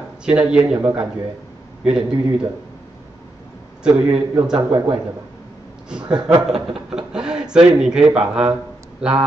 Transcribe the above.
现在烟有没有感觉有点绿绿的？这个月用这样怪怪的嘛。所以你可以把它拉。